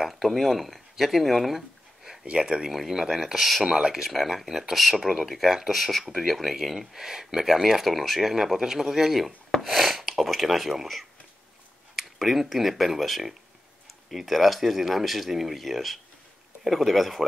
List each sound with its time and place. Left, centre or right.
0.2 s speech: centre
2.2 s speech: right
2.7 s a man's voice: centre
3.6 s a man's voice: centre
4.1 s speech: centre
5.0 s a man's voice: centre
5.3 s a man's voice: centre
11.9 s speech: centre